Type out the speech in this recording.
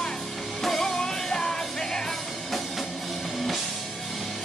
Cruel lightning.